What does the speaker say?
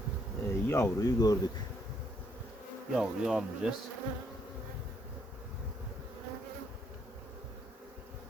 Yavruyu gördük. Yavruyu almayacağız.